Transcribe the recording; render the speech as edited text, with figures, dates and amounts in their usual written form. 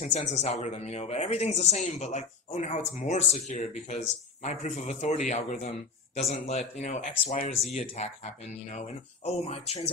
Consensus algorithm, you know, but everything's the same, but like, oh, now it's more secure because my proof of authority algorithm doesn't let, you know, X, Y, or Z attack happen, you know, and oh, my